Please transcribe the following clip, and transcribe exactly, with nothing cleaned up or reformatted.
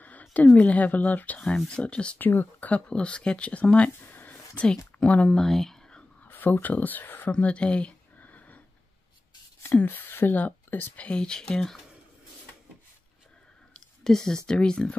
Didn't really have a lot of time, so I just drew a couple of sketches. I might take one of my photos from the day and fill up this page here. This is the reason for